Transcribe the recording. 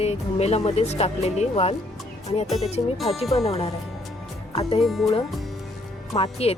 घमेलामध्येच टाकलेली वाल आणि आता त्याची मी भाजी बनवणार आहे. आता हे मुळं माती आहे.